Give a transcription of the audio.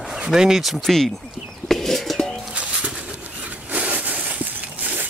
They need some feed.